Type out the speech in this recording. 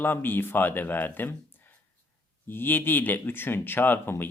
Bir ifade verdim. 7 ile 3'ün çarpımı.